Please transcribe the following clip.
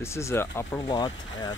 This is an upper lot at